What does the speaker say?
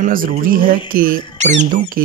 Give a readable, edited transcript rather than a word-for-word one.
ज़रूरी है कि परिंदों के।